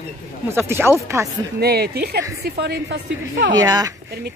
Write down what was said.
Muss auf dich aufpassen. Nee, dich hätte sie vorhin fast überfahren. Ja. Der mit